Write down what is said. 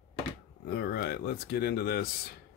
All right, let's get into this.